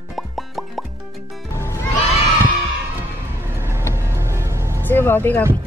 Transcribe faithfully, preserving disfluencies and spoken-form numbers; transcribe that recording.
지금 어디 가고?